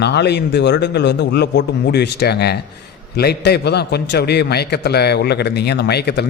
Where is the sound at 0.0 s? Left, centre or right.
Left.